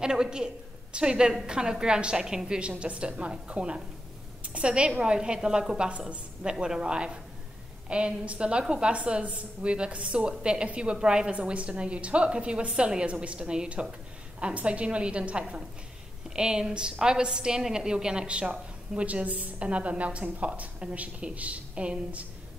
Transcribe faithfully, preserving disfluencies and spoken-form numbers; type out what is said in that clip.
And it would get to the kind of ground-shaking version just at my corner. So that road had the local buses that would arrive. And the local buses were the sort that if you were brave as a Westerner, you took. If you were silly as a Westerner, you took. Um, so generally you didn't take them. And I was standing at the organic shop, which is another melting pot in Rishikesh, and